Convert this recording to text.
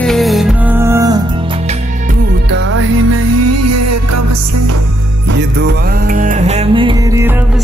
ना टूटा ही नहीं ये कब से, ये दुआ है मेरी रब।